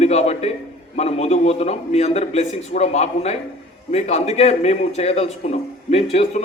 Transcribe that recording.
కాబట్టి మనం ముందుకు పోతున్నాం. మీ అందరి బ్లెస్సింగ్స్ కూడా మాకున్నాయి. మీకు అందుకే మేము చేయదలుచుకున్నాం, మేము చేస్తున్నాం.